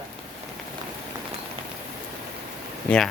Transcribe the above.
เนี่ย